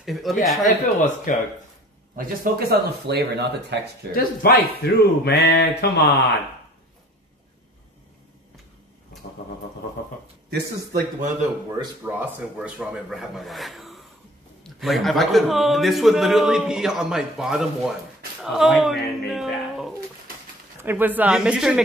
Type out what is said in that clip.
Let me try. If it was cooked. Like, just focus on the flavor, not the texture. Just bite through, man. Come on. This is like one of the worst broths and worst ramen I've ever had in my life. Like, if I could, this would literally be on my bottom one. A white man made that. It was Mr.